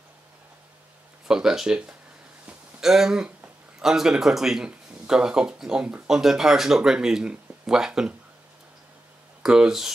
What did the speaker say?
Fuck that shit. I'm just going to quickly go back up on Undead Parish and upgrade my weapon. Because